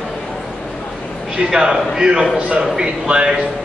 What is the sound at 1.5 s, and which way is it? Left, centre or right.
A man's voice, centre.